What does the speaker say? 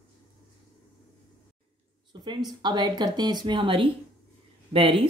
So friends, अब add करते हैं इसमें हमारी बेरीज।